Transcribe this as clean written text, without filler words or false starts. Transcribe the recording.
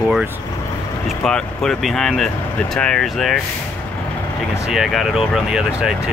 Just put it behind the tires there. You can see I got it over on the other side too.